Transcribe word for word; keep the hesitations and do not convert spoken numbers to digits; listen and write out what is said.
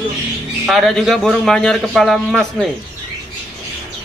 Ada juga burung manyar kepala emas nih.